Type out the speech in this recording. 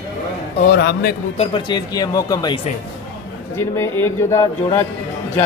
और हमने कबूतर परचेज़ किए हैं मोहकम भाई से, जिनमें एक जो था जोड़ा।